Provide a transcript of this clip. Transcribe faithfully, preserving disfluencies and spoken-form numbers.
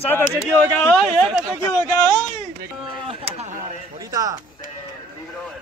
Te has equivocado hoy, ¿eh? Te has equivocado hoy. Bonita.